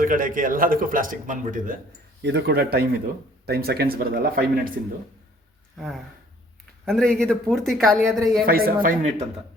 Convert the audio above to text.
ಕಡೆಗೆ ಎಲ್ಲದಕ್ಕೂ ಪ್ಲಾಸ್ಟಿಕ್ ಬಂದ್ಬಿಟ್ಟಿದೆ. ಇದು ಕೂಡ ಟೈಮ್, ಇದು ಟೈಮ್ ಸೆಕೆಂಡ್ಸ್ ಬರೋದಲ್ಲ, 5 ಮಿನಿಟ್ಸಿಂದು. ಹಾಂ, ಅಂದರೆ ಈಗ ಇದು ಪೂರ್ತಿ ಖಾಲಿ ಆದರೆ ಏನು? 5 ಮಿನಿಟ್ ಅಂತ.